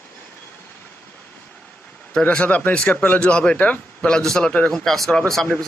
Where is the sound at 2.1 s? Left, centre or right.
Centre.